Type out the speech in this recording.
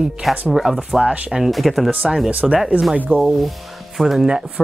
Cast member of The Flash and get them to sign this. So that is my goal for the